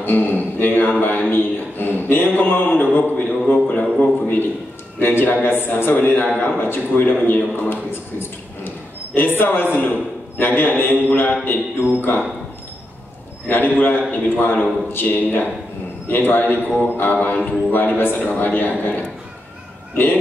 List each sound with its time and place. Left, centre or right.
0.0 s a man's voice: left
4.0 s a sound: left
4.9 s a man's voice: left
9.4 s a man's voice: left
13.5 s a man's voice: left
17.4 s speech: left
17.7 s a man's voice: left